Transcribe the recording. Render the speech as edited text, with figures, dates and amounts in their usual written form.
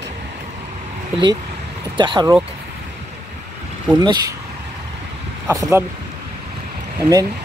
للتحرك والمشي أفضل من.